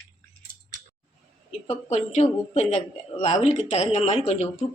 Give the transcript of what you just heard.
இப்போ கொஞ்சம் உப்பு, இந்த அவலுக்கு தகுந்த மாதிரி கொஞ்சம் உப்பு.